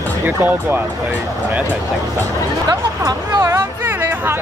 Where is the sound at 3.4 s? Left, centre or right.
Right.